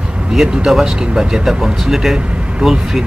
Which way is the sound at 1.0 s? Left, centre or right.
Right.